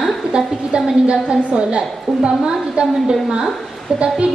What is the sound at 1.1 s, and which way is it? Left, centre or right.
A woman's voice, right.